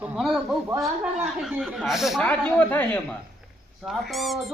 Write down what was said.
તો મને તો બહુ ભય આગળ રાખે છે. આ તો સા કેવો થાય છે એમાં? સા તો.